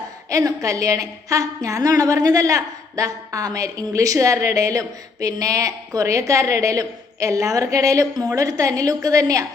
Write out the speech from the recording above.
എന്നും കല്യാണി. ഹാ, ഞാൻ നുണ പറഞ്ഞതല്ല. ദാ ഇംഗ്ലീഷുകാരുടെ ഇടയിലും പിന്നെ കൊറിയക്കാരുടെ ഇടയിലും എല്ലാവർക്കിടയിലും മോളൊരു തനി ലുക്ക് തന്നെയാ.